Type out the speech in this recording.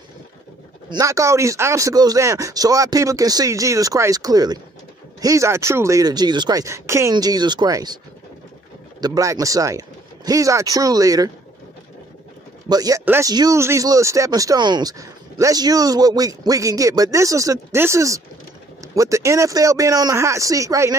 Knock all these obstacles down so our people can see Jesus Christ clearly. He's our true leader, Jesus Christ. King Jesus Christ, the Black Messiah. He's our true leader. But yet, let's use these little stepping stones. Let's use what we can get. But this is with the NFL being on the hot seat right now.